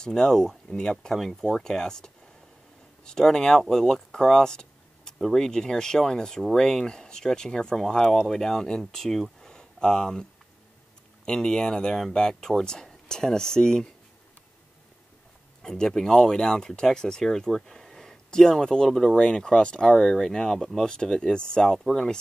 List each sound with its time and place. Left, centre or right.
0.0 s speech: centre
9.4 s a sound: centre
11.2 s speech: centre
15.6 s speech: centre